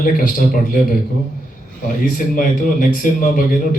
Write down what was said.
ಕಷ್ಟ ಪಡಲೇಬೇಕು. ಈ ಸಿನಿಮಾ ಆಯಿತು, ನೆಕ್ಸ್ಟ್ ಸಿನಿಮಾ ಬಗ್ಗೆನೂ.